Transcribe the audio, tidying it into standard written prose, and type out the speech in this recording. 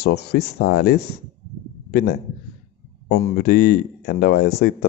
സൊഫി സാലിസ്. പിന്നെ ഉംരി, എന്റെ വയസ്സ് ഇത്ര.